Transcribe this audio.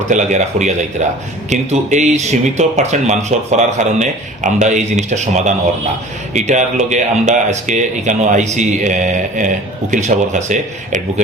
করতে লাগে এরা করিয়া যাইতরা, কিন্তু এই সীমিত পার্সেন্ট মানুষের করার কারণে আমরা এই জিনিসটা সমাধান ওর না। এটার লগে আমরা আজকে এখানে আইসি উকিল সাহেবের কাছে, অ্যাডভোকেট।